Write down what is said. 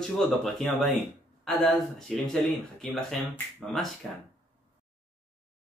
תשובות בפרקים הבאים. עד אז, השירים שלי מחכים לכם ממש כאן.